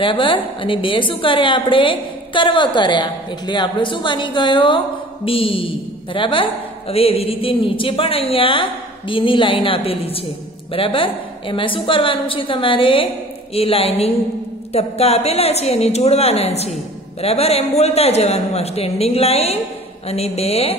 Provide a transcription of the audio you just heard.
બરાબર? અને બે શું કર્યા આપણે? કર્વ કર્યા, એટલે આપણો શું બની ગયો? બી. બરાબર? હવે એવી રીતે નીચે પણ અહીંયા બીની લાઈન આપેલી છે, બરાબર? એમાં શું કરવાનું છે તમારે? એ લાઇનિંગ ટપકા આપેલા છે એને જોડવાના છે, બરાબર? એમ બોલતા જવાનું, આ સ્ટેન્ડિંગ લાઈન અને બે.